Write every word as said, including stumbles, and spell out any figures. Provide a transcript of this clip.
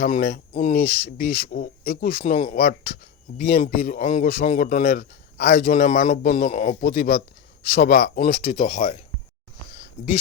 সামনে উনিশ, বিশ ও একুশ নং ওয়ার্ড বিএনপির অঙ্গ সংগঠনের আয়োজনে মানববন্ধন ও প্রতিবাদ সভা অনুষ্ঠিত হয়।